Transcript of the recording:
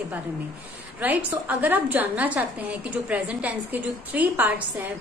बारे में, राइट। सो अगर आप जानना चाहते हैं कि जो प्रेजेंट टेंस के जो 3 पार्ट्स हैं,